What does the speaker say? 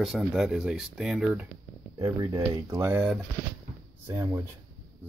That is a standard everyday Glad sandwich.